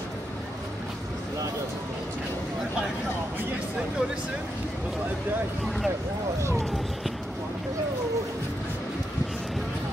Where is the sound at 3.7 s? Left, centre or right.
Centre.